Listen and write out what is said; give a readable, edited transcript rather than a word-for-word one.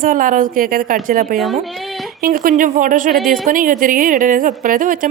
వల్ల ఆ రోజు కేక్ అయితే కట్ చేయలేకపోయాము. ఇంకా కొంచెం ఫోటోషూట్ తీసుకొని ఇంకా తిరిగి రిటర్న్ అయితే సత్తుపల్లి అయితే వచ్చాము.